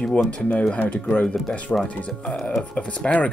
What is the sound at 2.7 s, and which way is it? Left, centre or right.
Speech, left.